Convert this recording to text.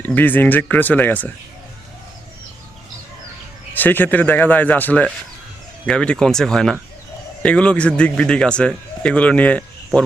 বীজ ইনজেক্ট করে চলে গেছে। সেই ক্ষেত্রে দেখা যায় যে আসলে গাভীটি কনসেপ্ট হয় না। এগুলো কিছু দিক বিদিক আছে, এগুলো নিয়ে।